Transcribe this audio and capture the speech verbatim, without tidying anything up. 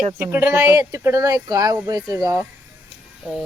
तिकडं नाही, तिकडं नाही, काय उभायचं गाव.